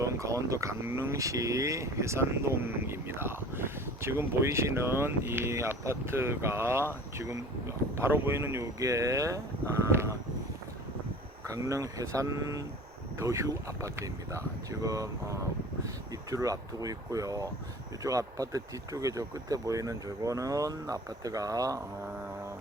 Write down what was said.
강원도 강릉시 회산동입니다. 지금 보이시는 이 아파트가 지금 바로 보이는 요게 강릉 회산 더휴 아파트입니다. 지금 입주를 앞두고 있고요. 이쪽 아파트 뒤쪽에 저 끝에 보이는 저거는 아파트가